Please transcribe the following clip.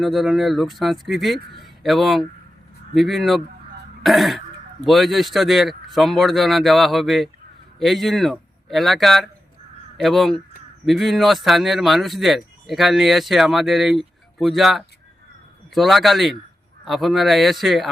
ধরনের লোক সংস্কৃতি এবং বিভিন্ন বয়োজ্যেষ্ঠদের সম্বর্ধনা দেওয়া হবে। এই জন্য এলাকার এবং বিভিন্ন স্থানের মানুষদের এখানে এসে আমাদের এই পূজা চলাকালীন আপনারা এসে।